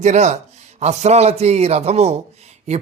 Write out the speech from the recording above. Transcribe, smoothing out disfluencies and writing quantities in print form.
అస్త్రాలచే ఈ రథము.